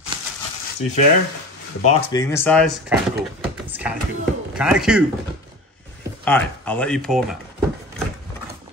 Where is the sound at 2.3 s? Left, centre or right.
Centre.